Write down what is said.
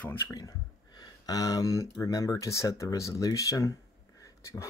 Phone screen. Remember to set the resolution to